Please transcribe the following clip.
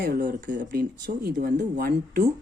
எவ்வளோ இருக்குது அப்படின்னு. ஸோ இது வந்து 1 2.